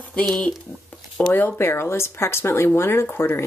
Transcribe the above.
The oil barrel is approximately 1 1/4